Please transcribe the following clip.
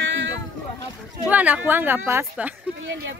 Huwa anakuanga pasta.